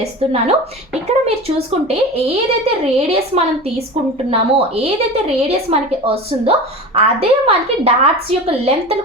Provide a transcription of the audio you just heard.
చేస్తున్నాను. ఇక్కడ మీరు చూసుకుంటే ఏదైతే రేడియస్ మనం తీసుకుంటున్నామో, ఏదైతే రేడియస్ మనకి వస్తుందో అదే మనకి డాట్స్ యొక్క లెంత్.